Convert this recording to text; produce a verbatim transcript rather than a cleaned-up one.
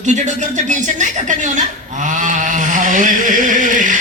तुझ्या डोक्यावरचं टेन्शन नाही का कमी होणार? हा, होय, होय, होय, होय.